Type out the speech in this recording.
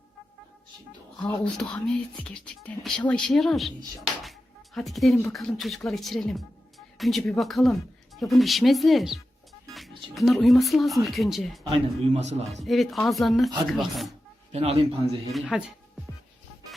Şimdi oldu. Aa, oldu Ahmet gerçekten. İnşallah işe yarar. İnşallah. Hadi gidelim bakalım, çocuklar içirelim. Önce bir bakalım. Ya bunu içmezler. Bunlar uyuması lazım ilk önce. Aynen, uyuması lazım. Evet, ağızlarına sıkarız. Hadi bakalım. Ben alayım panzehiri. Hadi.